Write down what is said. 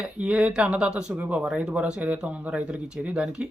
ఏదైతే అన్నదాత సుఖీభవ రైతు భరోసా ఏదైతే ఉందో రైతులకు ఇచ్చేది, దానికి